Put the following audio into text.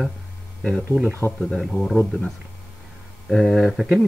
طول الخط ده اللي هو ال rod مثلا. فكلمة.